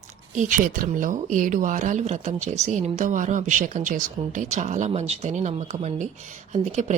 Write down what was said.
ఈ క్షేత్రంలో 7 వారాలు వ్రతం చేసి 8వ వారం అభిషేకం చేసుకుంటే చాలా మంచిదని నమ్మకం అండి. అందుకే.